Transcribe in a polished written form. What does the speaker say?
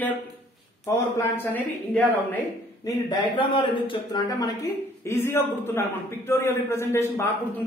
Power plants అనేవి ఇండియాలో ఉన్నాయి. నేను డయాగ్రామ్ ద్వారా ఎందుకు చెప్తున్నా అంటే మనకి ఈజీగా గుర్తున్నారు, మన పిక్టోరియల్ రిప్రజెంటేషన్ బాగా గుర్తుంటే.